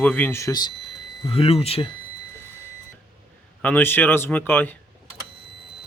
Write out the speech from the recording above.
Бо він щось глюче. А ну ще раз вмикай.